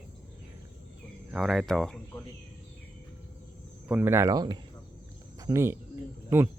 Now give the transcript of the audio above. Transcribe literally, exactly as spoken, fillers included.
เอาอะไรต่อ พ่นไม่ได้หรอกนี่ พรุ่งนี้ นู่น